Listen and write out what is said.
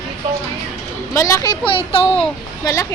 Malaki po ito. Malaki.